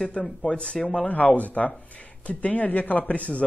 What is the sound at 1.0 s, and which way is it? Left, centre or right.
Speech, left.